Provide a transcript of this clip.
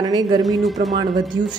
કારણે ગરમીનું પ્રમાણ વધ્યું છે.